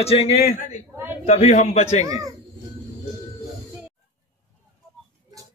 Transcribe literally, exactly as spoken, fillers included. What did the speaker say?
बचेंगे तभी हम बचेंगे।